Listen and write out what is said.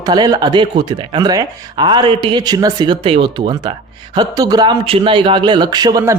ತಲೆಯಲ್ಲಿ ಅದೇ ಕೂತಿದೆ. ಅಂದ್ರೆ ಆ ರೇಟಿಗೆ ಚಿನ್ನ ಸಿಗುತ್ತೆ ಇವತ್ತು ಅಂತ. 10 ಗ್ರಾಂ ಚಿನ್ನ ಈಗಾಗಲೇ ಲಕ್ಷವನ್ನ.